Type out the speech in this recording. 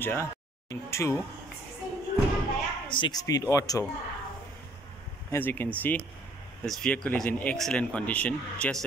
2 6-speed auto. As you can see, this vehicle is in excellent condition, just